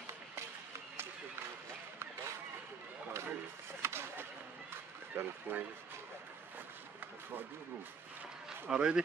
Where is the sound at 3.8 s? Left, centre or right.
Right.